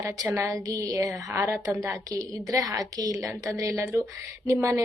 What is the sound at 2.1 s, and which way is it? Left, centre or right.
A woman's voice, right.